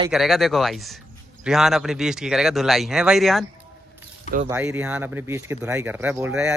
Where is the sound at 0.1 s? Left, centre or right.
Centre.